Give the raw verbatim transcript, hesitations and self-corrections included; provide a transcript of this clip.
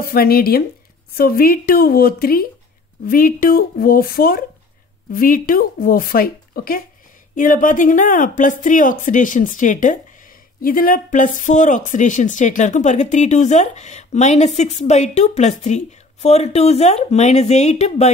Vanadium. So V two O three, V two O four, V two O five. Okay, இதில் பார்த்தீங்கன்னா plus three oxidation state, இதில் plus four oxidation ஸ்டேட்டில் இருக்கும். பாருங்கள், three twos are minus six by two plus three, four twos are minus eight by.